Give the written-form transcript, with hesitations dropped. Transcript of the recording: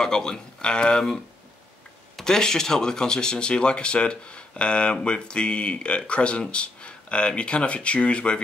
Goblin. This just helped with the consistency, like I said, with the crescents. You kind of have to choose whether